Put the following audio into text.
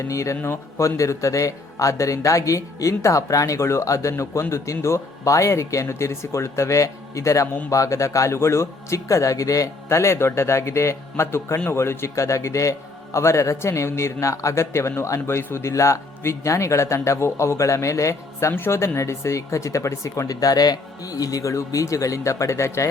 ನೀರನ್ನು ಹೊಂದಿರುತ್ತದೆ. ಆದ್ದರಿಂದಾಗಿ ಇಂತಹ ಪ್ರಾಣಿಗಳು ಅದನ್ನು ಕೊಂದು ತಿಂದು ಬಾಯಾರಿಕೆಯನ್ನು ತೀರಿಸಿಕೊಳ್ಳುತ್ತವೆ. ಇದರ ಮುಂಭಾಗದ ಕಾಲುಗಳು ಚಿಕ್ಕದಾಗಿದೆ, ತಲೆ ದೊಡ್ಡದಾಗಿದೆ ಮತ್ತು ಕಣ್ಣುಗಳು ಚಿಕ್ಕದಾಗಿದೆ. ಅವರ ರಚನೆಯು ನೀರಿನ ಅಗತ್ಯವನ್ನು ಅನುಭವಿಸುವುದಿಲ್ಲ. ವಿಜ್ಞಾನಿಗಳ ತಂಡವು ಅವುಗಳ ಮೇಲೆ ಸಂಶೋಧನೆ ನಡೆಸಿ ಖಚಿತಪಡಿಸಿಕೊಂಡಿದ್ದಾರೆ. ಈ ಇಲಿಗಳು ಬೀಜಗಳಿಂದ ಪಡೆದ.